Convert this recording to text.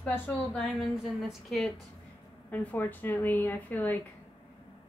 Special diamonds in this kit. Unfortunately, I feel like